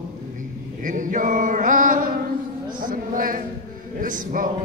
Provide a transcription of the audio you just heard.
Me in your arms and let this morning.